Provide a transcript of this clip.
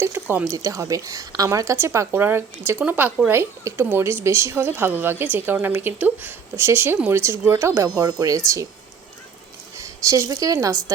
একটু কম দিতে হবে। আমার কাছে পাকোড়ার যে কোনো পাকোড়াই একটু মরিচ বেশি হলে ভালো লাগে, যে কারণে আমি কিন্তু শেষে মরিচের গুঁড়োটাও ব্যবহার করেছি। শেষ বিকেলের নাস্তা।